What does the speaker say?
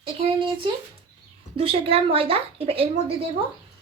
এখানে নিয়েছি 200 গ্রাম ময়দা। এবার এর মধ্যে দেব